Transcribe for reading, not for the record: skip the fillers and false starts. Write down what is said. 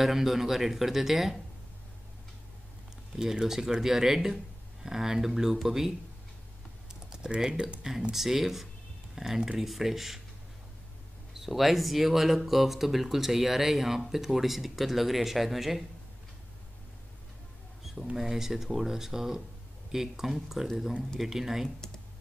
हम दोनों का रेड कर देते हैं, येलो से कर दिया red and blue को भी red and save and refresh. So guys ये वाला कर्व तो बिल्कुल सही आ रहा है, यहाँ पे थोड़ी सी दिक्कत लग रही है शायद मुझे। सो मैं इसे थोड़ा सा एक कम कर देता हूँ, 89।